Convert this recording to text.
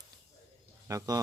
แล้วก็